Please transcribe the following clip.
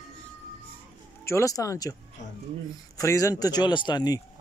چولستان چ؟ فریزن تے چولستانی۔